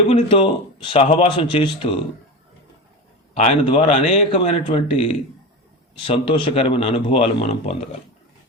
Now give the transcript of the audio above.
దేవునితో సహవాసం చేస్తూ ఆయన ద్వారా అనేకమైనటువంటి సంతోషకరమైన అనుభవాలు మనం పొందగలం.